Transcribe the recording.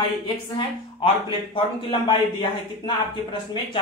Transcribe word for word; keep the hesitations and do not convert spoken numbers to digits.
X है और platform की लंबाई दिया है कितना आपके प्रश्न में?